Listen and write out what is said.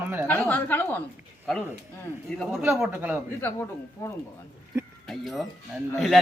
கழுவு, அது கழுவணும். கழுவுறது. இதுக்குள்ள போட்டு கழுவு. இதுக்குள்ள போடுங்க போடுங்க. ஐயோ. நல்ல.